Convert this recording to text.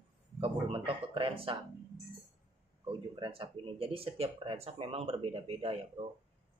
Keburu mentok ke crankshaft, ke ujung crankshaft ini. Jadi setiap crankshaft memang berbeda-beda ya bro.